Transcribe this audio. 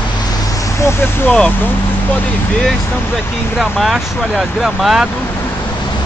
Bom, pessoal, como vocês podem ver, estamos aqui em Gramacho, aliás, Gramado.